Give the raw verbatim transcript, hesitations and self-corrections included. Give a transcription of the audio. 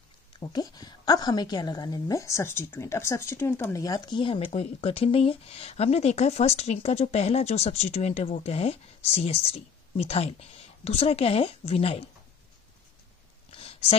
Okay, अब हमें क्या लगाने इनमें सब्स्टिट्यूएंट। अब सब्स्टिट्यूएंट तो हमने याद किए हैं, हमें कोई कठिन नहीं है। हमने देखा है फर्स्ट रिंग का जो पहला जो सब्स्टिट्यूएंट है वो क्या है, C S three methyl. दूसरा क्या है, विनाइल।